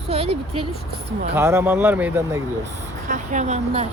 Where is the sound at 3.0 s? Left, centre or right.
Right.